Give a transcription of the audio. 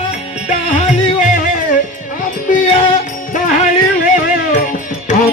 डाहाळी हो, आंबिया डहाळी हो.